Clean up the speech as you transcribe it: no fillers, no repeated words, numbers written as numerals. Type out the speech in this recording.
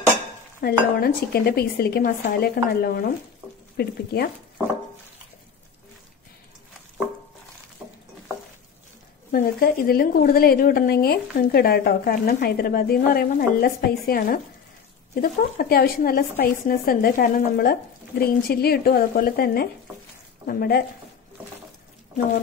നല്ലോണം ചിക്കന്റെ പീസിലേക്ക് മസാലയൊക്കെ നല്ലോണം പിടിപ്പിക്കുക. നിങ്ങൾക്ക് ഇതിലും കൂടുതൽ എരിവ് ഇടണമെങ്കിൽ നിങ്ങൾക്ക് ഇടാം കേട്ടോ. കാരണം ഹൈദരാബാദി എന്ന് പറയുമ്പോൾ നല്ല സ്പൈസിയാണ്. ഇതിപ്പോൾ അത്യാവശ്യം നല്ല സ്പൈസിനെസ് ഉണ്ട്, കാരണം നമ്മൾ ഗ്രീൻ ചില്ലി ഇട്ടു. അതുപോലെ തന്നെ നമ്മുടെ